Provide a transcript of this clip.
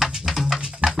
(no speech)